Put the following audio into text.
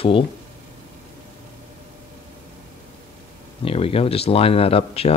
Tool. Here we go, just line that up just